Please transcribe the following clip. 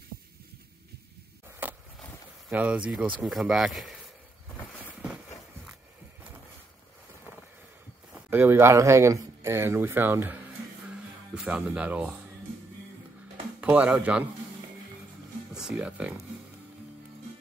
Now those eagles can come back. Okay, we got them hanging, and we found the metal. Pull that out, John. Let's see that thing.